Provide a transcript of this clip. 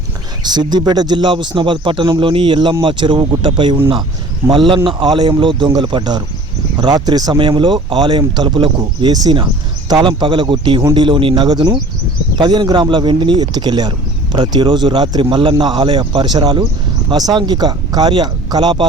సిద్దిపేట జిల్లా హుస్నాబాద్ పట్టణంలోని ఎల్లమ్మ చెరువు గుట్టపై ఉన్న మల్లన్న ఆలయంలో దొంగలు పడ్డారు. రాత్రి సమయంలో ఆలయం తలుపులకు వేసిన తాళం పగలగొట్టి హుండీలోని నగదును, 15 గ్రాముల వెండిని ఎత్తుకెళ్లారు. ప్రతిరోజు రాత్రి మల్లన్న ఆలయ పరిసరాలు అసాంఘిక కార్యకలాపాల.